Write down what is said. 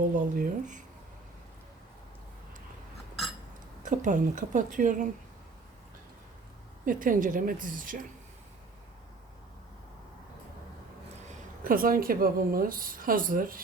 Bol alıyor. Kapağını kapatıyorum ve tencereme dizeceğim. Kazan kebabımız hazır.